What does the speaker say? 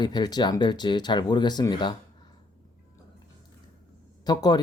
벨지 안 벨지 잘 모르겠습니다. 턱걸이.